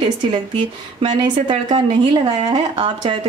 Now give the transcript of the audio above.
Tasty लगती है। मैंने इसे तड़का नहीं लगाया है, आप चाहे तो।